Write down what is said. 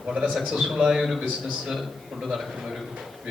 വളരെ സക്സസ്ഫുള്ളായ ഒരു ബിസിനസ് കൊണ്ട് നടക്കുന്ന ഒരു.